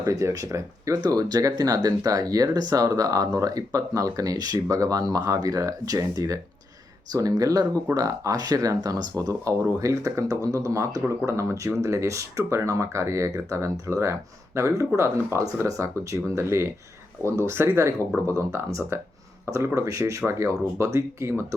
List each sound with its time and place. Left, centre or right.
0.0 s speech: right